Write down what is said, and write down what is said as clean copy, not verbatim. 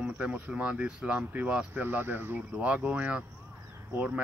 امت مسلمہ دی سلامتی واسطے اللہ دے حضور دعا گو ہاں۔ اور میں